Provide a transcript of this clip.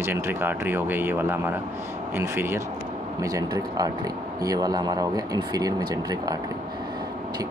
Mesenteric artery हो गया ये वाला हमारा inferior mesenteric artery, ये वाला हमारा हो गया inferior mesenteric artery, ठीक।